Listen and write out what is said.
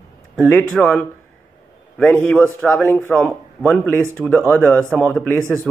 Later on, when he was traveling from one place to the other, some of the places